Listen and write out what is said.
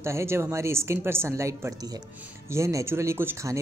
है जब हमारी स्किन पर सनलाइट पड़ती है। यह नेचुरली कुछ खाने।